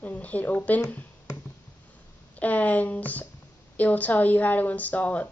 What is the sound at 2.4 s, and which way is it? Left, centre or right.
Speech, centre.